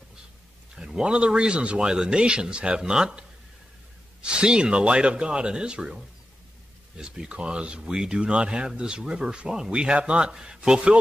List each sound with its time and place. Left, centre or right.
0.7 s speech: centre